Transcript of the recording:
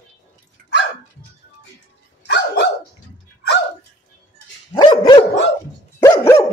(no speech)